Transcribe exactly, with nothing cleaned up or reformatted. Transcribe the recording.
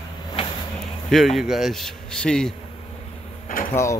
Here you guys see how.